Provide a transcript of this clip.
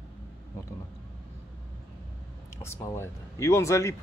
Вот она. Смола эта. И он залип.